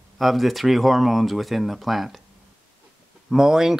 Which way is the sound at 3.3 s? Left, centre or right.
Centre.